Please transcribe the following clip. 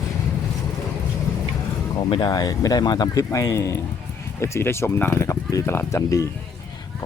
ก็ไม่ได้มาทำคลิปให้ FC ได้ชมนานเลยครับที่ตลาดจันดี